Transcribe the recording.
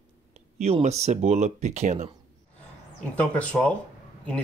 e uma cebola pequena. Então, pessoal,